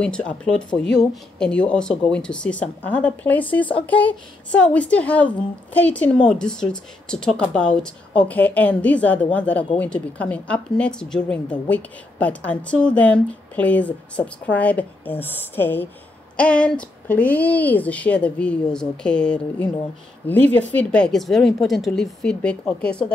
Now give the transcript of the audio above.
To upload for you, and you're also going to see some other places, okay? So we still have 13 more districts to talk about, okay? And these are the ones that are going to be coming up next during the week. But until then, please subscribe and stay, and please share the videos, okay? You know, leave your feedback. It's very important to leave feedback, okay, so that